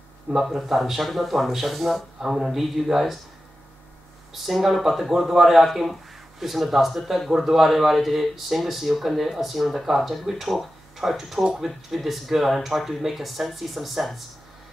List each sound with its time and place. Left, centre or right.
0.3 s a man's voice: centre
2.1 s speech: centre
4.3 s a man's voice: centre
11.4 s speech: centre
11.9 s a man's voice: centre